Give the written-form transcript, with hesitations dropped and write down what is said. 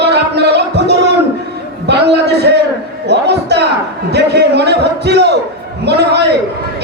আপনারা লক্ষ্য করুন, বাংলাদেশের অবস্থা দেখে মনে হচ্ছিল, মনে হয়।